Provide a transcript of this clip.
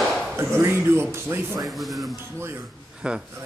Agreeing to a play fight with an employer. Huh.